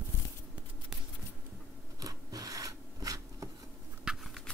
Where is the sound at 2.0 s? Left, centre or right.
Right.